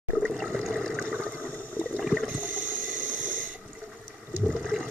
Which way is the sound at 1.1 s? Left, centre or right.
Left.